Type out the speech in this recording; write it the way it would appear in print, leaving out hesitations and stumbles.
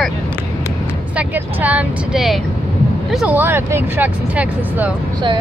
Second time today. There's a lot of big trucks in Texas though. So.